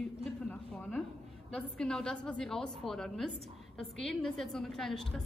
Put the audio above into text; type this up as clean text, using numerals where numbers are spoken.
Lippe nach vorne. Das ist genau das, was ihr herausfordern müsst. Das Gehen ist jetzt so eine kleine Stress.